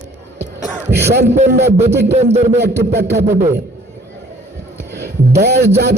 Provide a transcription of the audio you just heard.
সম্পূর্ণ ব্যতিক্রমধর্মী একটি প্রেক্ষাপটে দেশ।